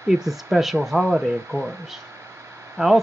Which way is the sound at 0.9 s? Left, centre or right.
Right.